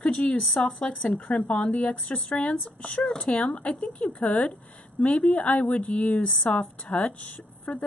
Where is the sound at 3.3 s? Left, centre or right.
Left.